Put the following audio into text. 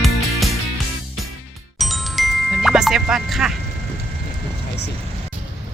วันนี้มาเซฟวันค่ะ ใช้สิ